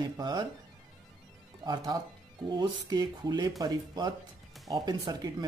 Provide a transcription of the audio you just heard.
पर, अर्थात कोष के खुले परिपथ ओपन सर्किट में।